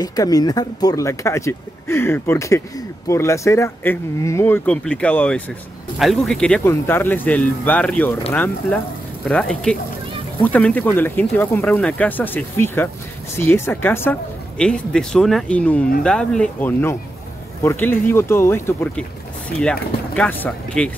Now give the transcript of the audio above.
Es caminar por la calle, porque por la acera es muy complicado a veces. Algo que quería contarles del barrio Rampla, ¿verdad? Es que justamente cuando la gente va a comprar una casa se fija si esa casa es de zona inundable o no. ¿Por qué les digo todo esto? Porque si la casa que